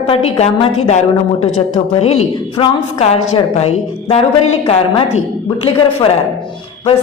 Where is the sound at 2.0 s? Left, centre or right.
Left.